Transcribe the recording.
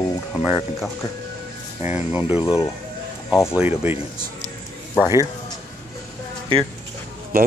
American Cocker, and I'm going to do a little off-lead obedience. Right here. Here. Low.